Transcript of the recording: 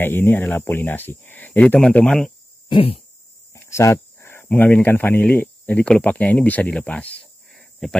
Ini adalah polinasi. Jadi teman-teman saat mengawinkan vanili, jadi kelopaknya ini bisa dilepas.